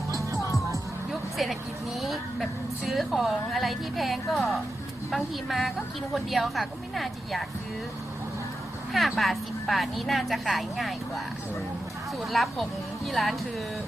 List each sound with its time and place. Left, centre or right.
1.4 s a woman's voice: centre
8.9 s a woman's voice: centre
12.2 s a woman's voice: centre